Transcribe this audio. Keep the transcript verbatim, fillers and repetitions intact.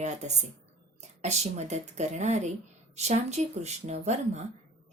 मिळत असे. अशी मदत करणारे श्यामजी कृष्ण वर्मा.